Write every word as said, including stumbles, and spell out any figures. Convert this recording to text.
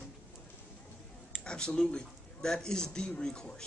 Absolutely. That is the recourse.